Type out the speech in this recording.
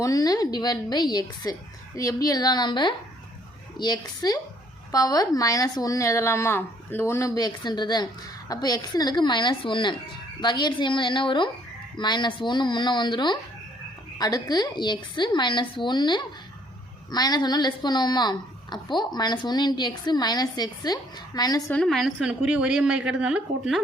1 divide by x. இது எப்படி எழுதலாம்? நம்ம x power minus 1 எழுதலாமா? இந்த 1 பை எக்ஸுன்றது. அப்போ எக்ஸ் அடுக்கு மைனஸ் 1. வகையீடு செய்யும்போது என்ன வரும்? மைனஸ் 1 முன்னே வந்துடும். அடுக்கு எக்ஸு மைனஸ் 1, minus 1 less பண்ணுவோமா? அப்போது minus 1 into x minus x, minus 1 minus 1 குறி ஒரே மாதிரி இருக்கிறதுனால கூட்டினா.